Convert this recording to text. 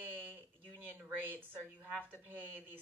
Union rates or you have to pay these.